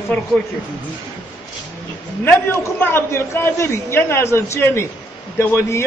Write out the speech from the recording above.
Farko ke. Na biyu kuma, Abdulkadiri yana zance ne da waliyan.